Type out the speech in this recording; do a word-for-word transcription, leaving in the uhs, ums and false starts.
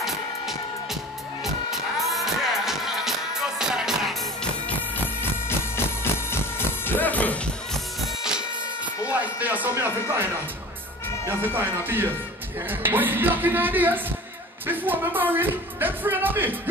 Yeah, just like that. Level. My wife there, so me have to kind of, me have to kind of behave. Yeah. But it's black in the days, before me married, them afraid of me.